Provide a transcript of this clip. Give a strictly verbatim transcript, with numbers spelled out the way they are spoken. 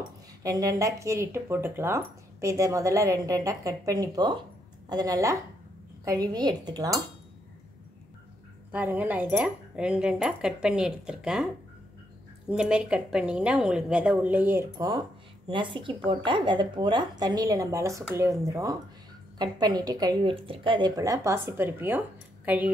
ரெண்டு ரெண்டாக கீறிட்டு போட்டுக்கலாம். இப்போ இதை முதல்ல ரெண்டு ரெண்டாக கட் பண்ணிப்போம். அதை நல்லா கழுவி எடுத்துக்கலாம். பாருங்கள், நான் இதை ரெண்டு ரெண்டாக கட் பண்ணி எடுத்திருக்கேன். இந்தமாரி கட் பண்ணிங்கன்னா உங்களுக்கு விதை உள்ளேயே இருக்கும். நசுக்கி போட்டால் விதை பூரா தண்ணியில் நம்ம அலசுக்குள்ளே வந்துடும். கட் பண்ணிவிட்டு கழுவி எடுத்துருக்கேன். அதே போல் பாசிப்பருப்பையும் கழுவி.